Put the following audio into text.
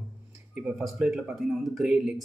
இப்போ ஃபஸ்ட் பிளேட்டில் பார்த்தீங்கன்னா வந்து கிரே லெக்ஸ்.